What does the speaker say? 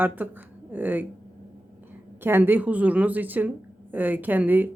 Artık kendi huzurunuz için, kendi